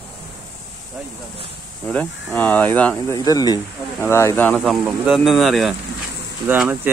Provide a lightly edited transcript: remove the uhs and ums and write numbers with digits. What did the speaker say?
ഇവിടെ ആ ഇതാണ്, ഇതല്ലേ, അതാ ഇതാണ് സംഭവം. ഇതെന്തെന്ന് അറിയാം, ഇതാണ്.